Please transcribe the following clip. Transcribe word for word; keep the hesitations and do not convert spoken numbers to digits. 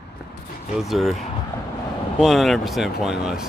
Those are one hundred percent pointless.